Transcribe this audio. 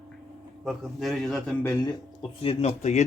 Bakın derece zaten belli. 37.7.